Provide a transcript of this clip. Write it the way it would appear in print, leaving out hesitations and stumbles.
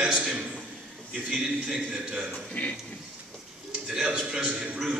Asked him if he didn't think that Elvis Presley had ruined.